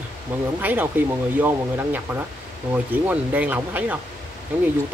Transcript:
Mọi người không thấy đâu, khi mọi người vô mọi người đăng nhập rồi đó, mọi người chuyển qua nền đen là không thấy đâu, giống như YouTube.